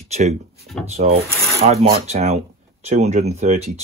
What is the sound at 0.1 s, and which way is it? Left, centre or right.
Speech, right.